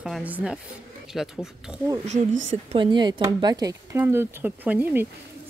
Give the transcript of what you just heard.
Je la trouve trop jolie cette poignée, elle est en bac avec plein d'autres poignées, mais